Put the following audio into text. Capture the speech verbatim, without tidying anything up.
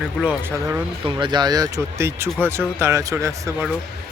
এগুলো অসাধারণ। তোমরা যা যা চড়তে ইচ্ছুক আছো তারা চলে আসতে পারো।